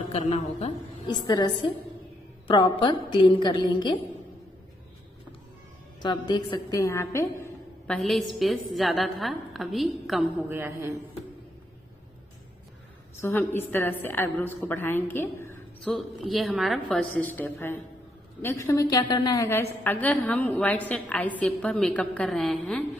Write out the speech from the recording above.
करना होगा। इस तरह से प्रॉपर क्लीन कर लेंगे। तो आप देख सकते हैं यहाँ पे पहले स्पेस ज्यादा था, अभी कम हो गया है। सो हम इस तरह से आईब्रोज को बढ़ाएंगे। सो ये हमारा फर्स्ट स्टेप है। नेक्स्ट हमें क्या करना है गाइस, अगर हम white set I shape पर मेकअप कर रहे हैं।